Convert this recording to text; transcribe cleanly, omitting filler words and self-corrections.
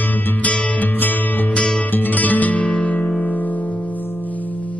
(no speech)